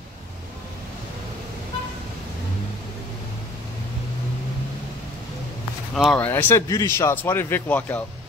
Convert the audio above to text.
All right, I said beauty shots. Why did Vic walk out?